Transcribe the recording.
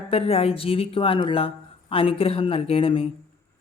തൽപരരായി ജീവിക്കുവാനുള്ള അനുഗ്രഹം നൽകണമേ.